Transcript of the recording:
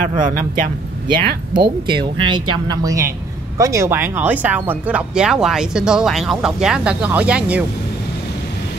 R500 giá 4.250.000. Có nhiều bạn hỏi sao mình cứ đọc giá hoài, xin thưa các bạn, không đọc giá người ta cứ hỏi giá nhiều.